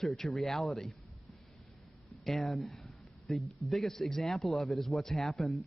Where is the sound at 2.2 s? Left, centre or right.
Centre.